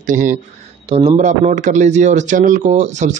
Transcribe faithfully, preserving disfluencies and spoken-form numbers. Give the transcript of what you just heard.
हैं। तो नंबर आप नोट कर लीजिए और चैनल को सब्सक्राइब।